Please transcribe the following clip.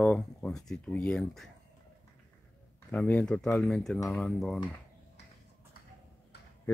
Constituyente. También totalmente en abandono.